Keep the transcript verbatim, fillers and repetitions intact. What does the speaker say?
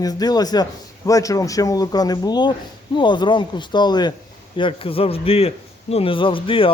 Гніздилася. Вечором ще молока не було. Ну а зранку встали, як завжди, ну не завжди,